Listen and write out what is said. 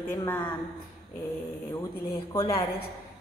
Tema útiles escolares.